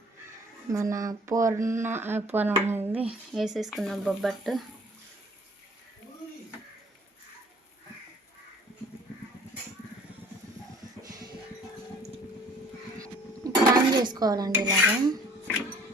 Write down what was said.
మన పూర్ణం అయింది, వేసేసుకున్న బొబ్బట్టు. ప్లాన్ చేసుకోవాలండి ఇలాగా.